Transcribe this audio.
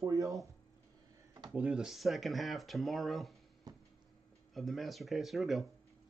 For y'all. We'll do the second half tomorrow of the Master Case. Here we go.